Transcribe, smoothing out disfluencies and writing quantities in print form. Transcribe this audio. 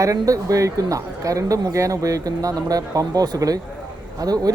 current മുഖേന ഉപയോഗിക്കുന്ന നമ്മുടെ പമ്പ് ഹൗസുകൾ അത് ഒരു